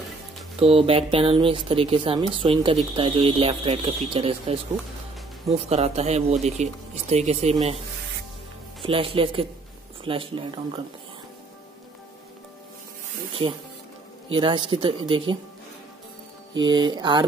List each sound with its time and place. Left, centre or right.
0.6 s speech: centre
8.8 s speech: centre
13.4 s speech: centre
16.5 s speech: centre